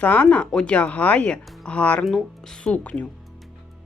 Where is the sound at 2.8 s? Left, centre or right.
Left.